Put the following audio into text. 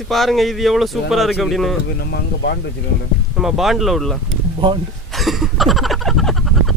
பாருங்க இது எவ்வளவு சூப்பரா இருக்கு அப்படின்னு. நம்ம அங்க பாண்ட் வச்சிருக்கோம்ல, நம்ம பாண்ட்ல விடலாம். பாண்ட்.